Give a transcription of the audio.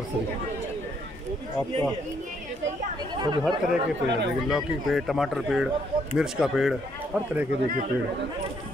आपका सब हर तरह के पेड़, देखिए लौकी पेड़, टमाटर पेड़, मिर्च का पेड़, हर तरह के देखिए पेड़।